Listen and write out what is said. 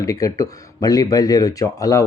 Ticket మళ్ళీ బయలుదేరి వచ్చాం. అలా.